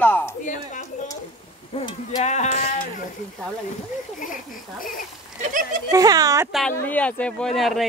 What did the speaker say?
Hasta Lía se pone a reír.